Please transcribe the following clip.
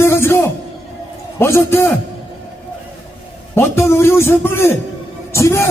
가지고 어저께 어떤 어려우신 분이 집에.